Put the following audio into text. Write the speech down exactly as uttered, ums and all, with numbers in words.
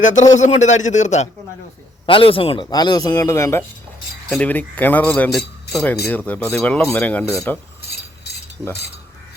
ഇത് എത്ര ദിവസം കൊണ്ട് ഇത് അടിച്ച് തീർത്താ? നാല് ദിവസം കൊണ്ട്. നാല് ദിവസം കൊണ്ട് വേണ്ട കണ്ട് ഇവർ കിണർ വേണ്ട ഇത്രയും തീർത്ത് കേട്ടോ. അത് വെള്ളം വരെ കണ്ടു കേട്ടോ. എന്താ?